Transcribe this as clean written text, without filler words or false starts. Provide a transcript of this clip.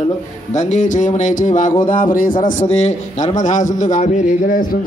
గంగే చ యమునే చైవ గోదావరి సరస్వతి నర్మదా సింధు కావేరీ జలేస్మిన్.